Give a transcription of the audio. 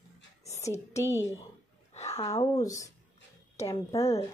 City, house, temple.